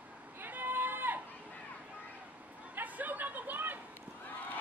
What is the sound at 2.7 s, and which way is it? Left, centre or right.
Chatter, right.